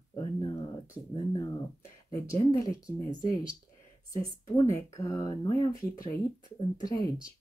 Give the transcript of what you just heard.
În legendele chinezești se spune că noi am fi trăit întregi.